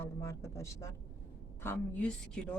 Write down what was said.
Aldım arkadaşlar. Tam 100 kilo.